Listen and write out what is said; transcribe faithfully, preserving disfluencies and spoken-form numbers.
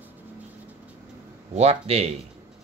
What day?